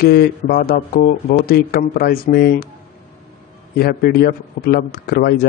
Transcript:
के बाद आपको बहुत ही कम प्राइस में यह PDF उपलब्ध करवाई जाए।